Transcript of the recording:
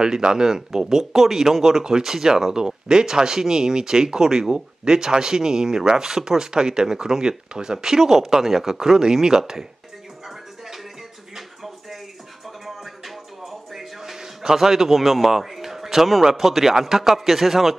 달리 나는 뭐 목걸이 이런 거를 걸치지 않아도 내 자신이 이미 J. Cole이고 내 자신이 이미 랩 슈퍼스타이기 때문에 그런 게 더 이상 필요가 없다는 약간 그런 의미 같아. 가사에도 보면 막 젊은 래퍼들이 안타깝게 세상을